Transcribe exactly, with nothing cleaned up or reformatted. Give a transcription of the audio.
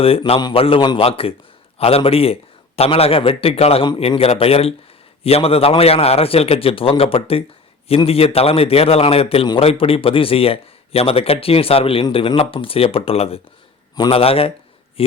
நம் வள்ளுவன் வாக்கு. அதன்படியே தமிழக வெற்றிக் கழகம் என்கிற பெயரில் எமது தலைமையான அரசியல் கட்சி துவங்கப்பட்டு இந்திய தலைமை தேர்தல் ஆணையத்தில் முறைப்படி பதிவு செய்ய எமது கட்சியின் சார்பில் இன்று விண்ணப்பம் செய்யப்பட்டுள்ளது. முன்னதாக.